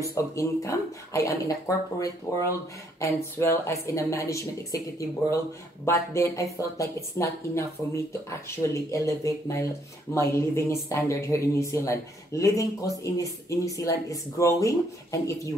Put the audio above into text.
Of income. I am in a corporate world and as well as in a management executive world, but then I felt like it's not enough for me to actually elevate my living standard here in New Zealand. Living cost in New Zealand is growing, and if you